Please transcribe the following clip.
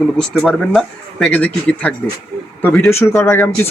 বুঝতে পারবেন না প্যাকেজে কি কি থাকবে। তো ভিডিও শুরু করার আগে আমি কিছু